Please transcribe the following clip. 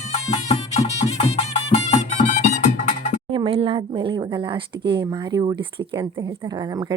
ನೇಮ ಎಲ್ಲ ಆದಮೇಲೆ ಇವಾಗ ಲಾಸ್ಟಿಗೆ ಮಾರಿ ಓಡಿಸಲಿಕ್ಕೆ ಅಂತ ಹೇಳ್ತಾರಲ್ಲ ನಮ್ಮ ಕಡೆ.